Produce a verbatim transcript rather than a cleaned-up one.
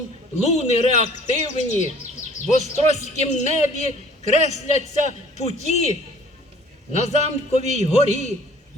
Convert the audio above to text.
Луни реактивні, в острозькім небі кресляться путі, на замковій горі.